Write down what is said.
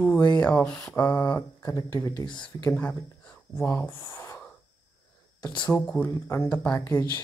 Way of connectivities we can have it. Wow, that's so cool. And the package.